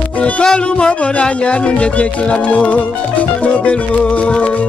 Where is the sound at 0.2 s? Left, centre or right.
Left.